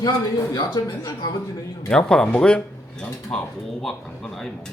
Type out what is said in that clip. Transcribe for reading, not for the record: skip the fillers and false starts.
희한해요. 야채 맨날 다 건지네요. 양파 안 먹어요? 양파, 호박, 당근 아예 못.